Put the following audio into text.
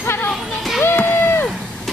Woo!